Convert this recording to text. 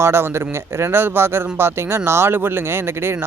மாடாக வந்துருங்க. ரெண்டாவது பார்க்குறது பார்த்தீங்கன்னா 4 பல்லுங்க. இந்த கிடேரி.